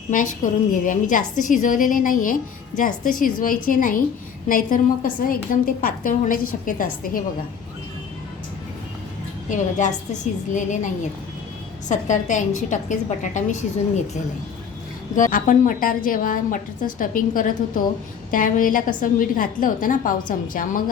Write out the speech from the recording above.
Mash करून घेऊया. मी जास्त शिजवलेले नाही आहे, जास्त शिजवायचे नाही, नाहीतर मग कसं एकदम ते पातळ होण्याची शक्यता असते. हे बघा, हे बघा, जास्त शिजलेले नाही आहेत. 70 ते 80%च बटाटा मी शिजवून घेतलेला आहे. आपण मटार जेव्हा मटरचं स्टफिंग करत होतो त्यावेळेला कसं मीठ घातलं होतं ना पाव चमचा, मग.